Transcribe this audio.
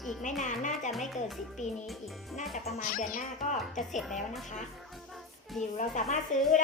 อีกไม่นานน่าจะไม่เกินสิ้นปีนี้อีกน่าจะประมาณเดือนหน้าก็จะเสร็จแล้วนะคะ เดี๋ยวเราสามารถซื้อ